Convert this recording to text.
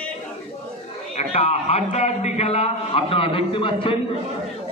একটা হাড্ডাহাড্ডি খেলা আপনারা দেখতে পাচ্ছেন।